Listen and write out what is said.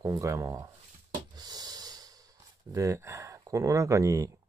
今回も。で、この中に、